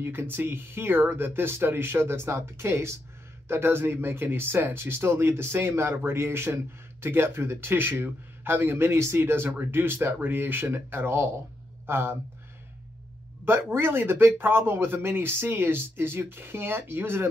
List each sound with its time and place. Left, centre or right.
0.0 s speech: right
13.5 s speech: right